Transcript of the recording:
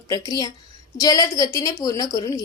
प्रक्रिया जलद गतीने पूर्ण करून घेतली.